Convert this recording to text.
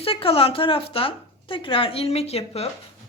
Yüksek kalan taraftan tekrar ilmek yapıp.